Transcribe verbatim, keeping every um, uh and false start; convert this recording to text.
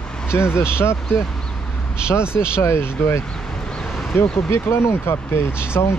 cincizeci și șapte, șase, șaizeci și doi. Eu cu bicla nu încap pe aici, sau.